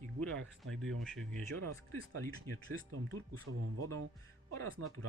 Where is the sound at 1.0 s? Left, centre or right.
Centre.